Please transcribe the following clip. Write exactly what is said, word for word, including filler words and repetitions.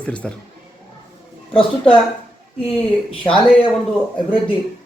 Sir. ಪ್ರಸ್ತುತ ಈ ಶಾಲೆಯ ಒಂದು ಅಭಿವೃದ್ಧಿ.